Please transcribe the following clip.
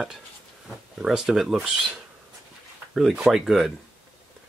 The rest of it looks really quite good.